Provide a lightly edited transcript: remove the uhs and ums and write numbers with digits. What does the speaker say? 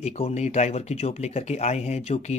एक और नई ड्राइवर की जॉब लेकर के आए हैं जो कि।